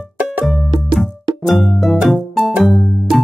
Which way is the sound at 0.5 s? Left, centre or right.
Centre.